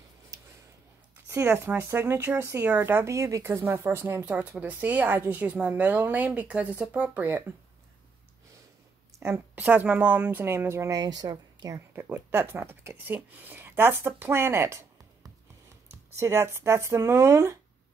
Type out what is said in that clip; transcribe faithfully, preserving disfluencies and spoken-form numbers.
See, that's my signature, C R W, because my first name starts with a C. I just use my middle name because it's appropriate. And besides, my mom's name is Renee, so yeah, but what, that's not the case. See, that's the planet. See, that's, that's the moon.